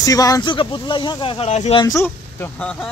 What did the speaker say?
शिवांशु का पुतला यहाँ कहाँ खड़ा है? शिवांशु तो।